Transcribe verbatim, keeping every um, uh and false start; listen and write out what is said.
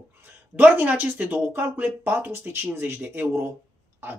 Doar din aceste două calcule, patru sute cincizeci de euro.